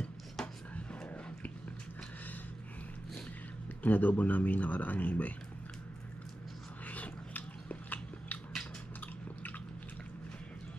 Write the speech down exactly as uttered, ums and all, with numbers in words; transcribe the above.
Inadobo namin nakaraan yung iba eh.